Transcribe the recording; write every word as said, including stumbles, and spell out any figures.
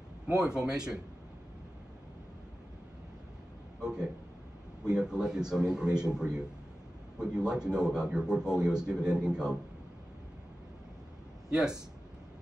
More information. Okay. We have collected some information for you. Would you like to know about your portfolio's dividend income? Yes.